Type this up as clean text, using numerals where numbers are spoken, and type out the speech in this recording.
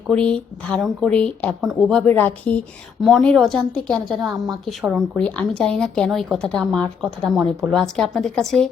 করি, ধারণ করি, এখন ওভাবে রাখি, মনের অজান্তে কেন যেন আম্মাকে স্মরণ করি। আমি জানি না কেন এই কথাটা, আমার কথাটা মনে পড়লো আজকে আপনাদের কাছে।